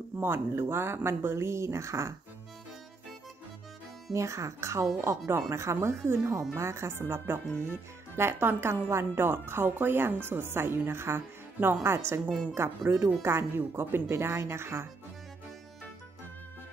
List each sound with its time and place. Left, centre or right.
0.2 s speech: right
4.1 s speech: right